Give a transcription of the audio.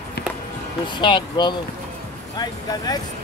Good shot, brother. All right, you got next?